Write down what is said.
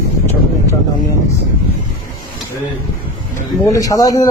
চটনি একটা অনিয়ন্স। মোবাইলে সাদা।